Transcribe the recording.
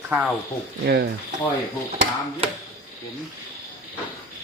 ข้าวพวก เออ อ้อยพวกปาล์มเยอะผม